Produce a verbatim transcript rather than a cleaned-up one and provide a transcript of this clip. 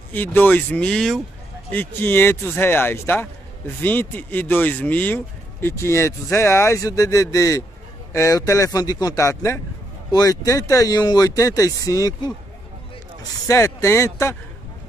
E dois mil e quinhentos reais, tá? vinte e dois mil e quinhentos reais. O D D D é o telefone de contato, né? oitenta e um, oitenta e cinco, setenta.